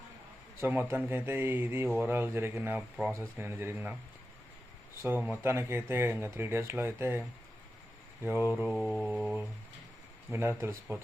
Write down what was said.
So మొత్తానికైతే ఇది overall జరిగిన ప్రాసెస్ నేను జరిగిన. సో మొత్తానికైతే ఇంకా 3 డేస్లో అయితే ఎవరు విన్నర్ తెలిసిపోతుంది.